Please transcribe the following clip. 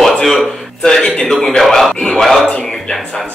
我就这一点都不明白，我要听两三次。